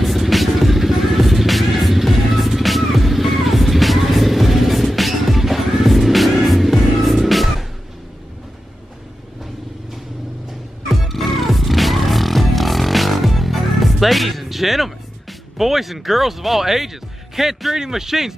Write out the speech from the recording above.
Ladies and gentlemen, boys and girls of all ages, can 3D Machines